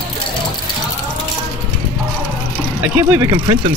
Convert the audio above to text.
I can't believe I can print them.